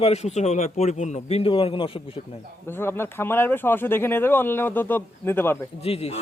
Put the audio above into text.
সুস্থ সবল হয়, পরিপূর্ণ, বিন্দু পরিমাণ কোনো অসুখ বিসুখ নাই। দর্শক আপনার খামার আসবে, সরাসরি দেখে নিয়ে যাবে, অনলাইনের মধ্যে তো নিতে পারবে। জি জি।